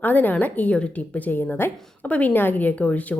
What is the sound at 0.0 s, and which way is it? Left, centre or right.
Speech, left.